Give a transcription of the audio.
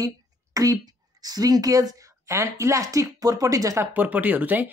Creep, shrinkage and elastic property जस्ता प्रोपर्टीहरू चाहिँ।